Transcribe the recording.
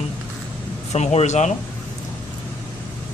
From horizontal.